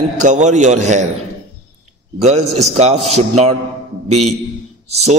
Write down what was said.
And cover your hair. Girls' scarf should not be so